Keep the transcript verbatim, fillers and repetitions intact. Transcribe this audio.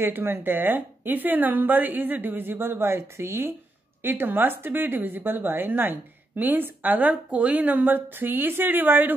Statement है, if a number is divisible by three it must be divisible by nine. Means अगर कोई number three से divide.